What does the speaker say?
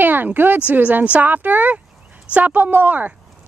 Good, Susan. Softer. Supple more.